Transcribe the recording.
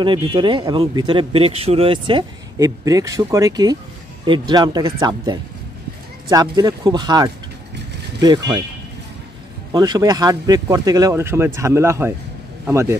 ভিতরে এবং ভিতরে ব্রেক শু রয়েছে। এই ব্রেক শু করে কি এই ড্রামটাকে চাপ দেয়, চাপ দিলে খুব হার্ড ব্রেক হয়। অনেক সময় হার্ড ব্রেক করতে গেলে অনেক সময় ঝামেলা হয় আমাদের।